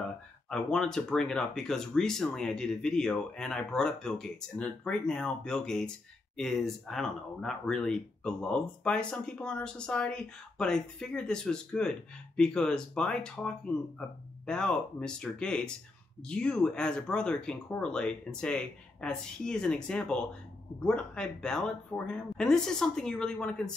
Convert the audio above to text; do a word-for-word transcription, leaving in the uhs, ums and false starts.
Uh, I wanted to bring it up because recently I did a video and I brought up Bill Gates. And right now, Bill Gates is, I don't know, not really beloved by some people in our society, but I figured this was good because by talking about Mister Gates, you as a brother can correlate and say, as he is an example, would I ballot for him? And this is something you really want to consider.